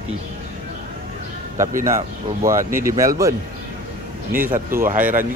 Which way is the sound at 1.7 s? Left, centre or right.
Right.